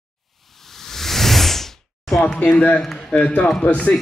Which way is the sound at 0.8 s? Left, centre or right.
Centre.